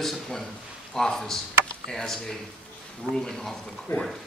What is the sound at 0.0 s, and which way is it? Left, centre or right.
Speech, centre.